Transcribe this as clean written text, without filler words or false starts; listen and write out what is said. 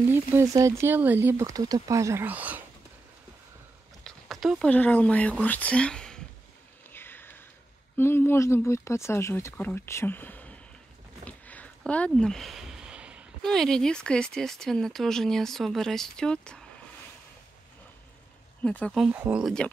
Либо задело, либо кто-то пожрал. Кто пожрал мои огурцы? Ну, можно будет подсаживать, короче. Ладно. Ну и редиска, естественно, тоже не особо растет на таком холоде.